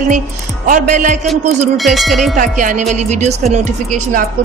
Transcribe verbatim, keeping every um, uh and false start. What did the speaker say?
लें और bell icon को ज़रूर प्रेस करें ताकि आने वाली वीडियोस का नोटिफिकेशन आपको।